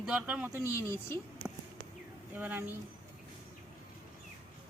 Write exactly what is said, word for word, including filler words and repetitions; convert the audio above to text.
দরকার মতো নিয়ে নিয়েছি। এবার আমি।